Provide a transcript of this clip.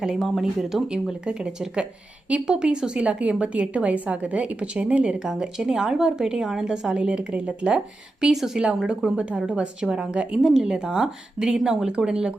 கலைமாமணி விருதும் இவங்களுக்கு கிடைச்சிருக்கு. இப்போ பி சுசீலாக்கு 88 வயசாகுது. இப்போ சென்னையில் இருக்காங்க. சென்னை ஆழ்வார்பேட்டை ஆனந்த சாலையில் இருக்கிற இல்லத்தில் பி சுசீலா அவங்களோட குடும்பத்தாரோட வசிச்சு வராங்க. இந்த நிலையில தான் திடீர்னு அவங்களுக்கு உடல்நல